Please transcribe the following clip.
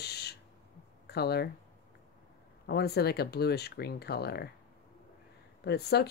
Color. I want to say like a bluish green color. But it's so